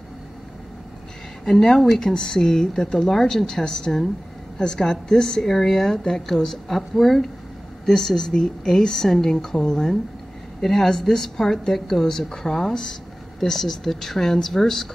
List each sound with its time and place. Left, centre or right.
1.4 s a woman's voice: centre